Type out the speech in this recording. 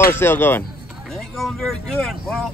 Sale going? It ain't going very good. Well,